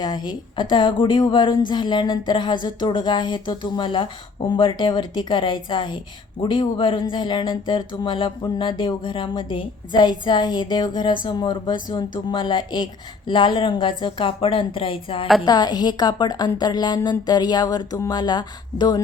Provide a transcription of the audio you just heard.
आहे. आता गुढी उभारून झाल्यानंतर हा जो तोडगा आहे तो तुम्हाला उंबरठ्यावरती करायचा आहे. गुढी उभारून झाल्यानंतर तुम्हाला पुन्हा देवघरामध्ये जायचं आहे. देवघरासमोर बसून तुम्हाला एक लाल रंगाचं कापड अंतरायचं आहे. आता हे कापड अंतरल्यानंतर यावर तुम्हाला दोन